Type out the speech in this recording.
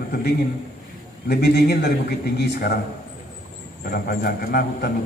Betul dingin, lebih dingin dari Bukit Tinggi sekarang, Padang Panjang, karena hutan.